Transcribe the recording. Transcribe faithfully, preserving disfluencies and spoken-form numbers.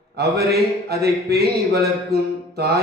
அவரே அதை பேணி வளர்க்கும் தாய்.